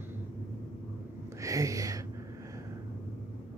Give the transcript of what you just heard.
Hey.